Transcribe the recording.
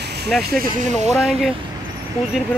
Next day किसी दिन और आएंगे, उस दिन फिर।